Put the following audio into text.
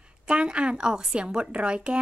การอ่านออกเสียงบทร้อยแก้